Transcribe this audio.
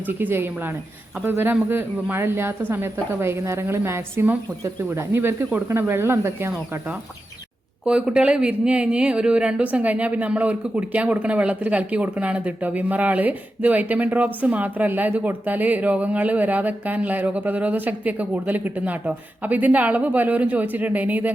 ചിക്കി ചെയ്യുമ്പോഴാണ്. അപ്പോൾ ഇവരെ നമുക്ക് മഴ ഇല്ലാത്ത സമയത്തൊക്കെ വൈകുന്നേരങ്ങളിൽ മാക്സിമം മുറ്റത്ത് വിടാം. ഇനി ഇവർക്ക് കൊടുക്കണ വെള്ളം എന്തൊക്കെയാണെന്ന് നോക്കാട്ടോ. കോഴിക്കുട്ടികളെ വിരിഞ്ഞ് കഴിഞ്ഞ് ഒരു 2 ദിവസം കഴിഞ്ഞാൽ പിന്നെ നമ്മൾ അവർക്ക് കുടിക്കാൻ കൊടുക്കണ വെള്ളത്തിൽ കലക്കി കൊടുക്കണതാണ് ഇത് കേട്ടോ, വിമറാള്. ഇത് വൈറ്റമിൻ ഡ്രോപ്സ് മാത്രമല്ല, ഇത് കൊടുത്താൽ രോഗങ്ങൾ വരാതെക്കാനുള്ള രോഗപ്രതിരോധ ശക്തിയൊക്കെ കൂടുതൽ കിട്ടുന്ന കേട്ടോ. അപ്പോൾ ഇതിന്റെ അളവ് പലരും ചോദിച്ചിട്ടുണ്ട്, ഇനി ഇത്.